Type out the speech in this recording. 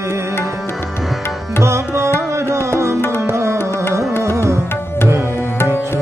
بابا رام نام۔